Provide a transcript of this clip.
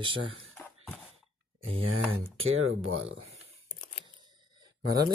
Siya. Ayan, Caribal. Marami.